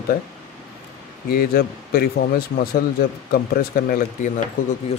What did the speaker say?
होता है। ये जब पिरिफॉर्मिस मसल जब कंप्रेस करने लगती है नर्व को, क्योंकि।